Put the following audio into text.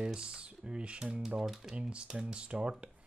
Vision dot instance dot.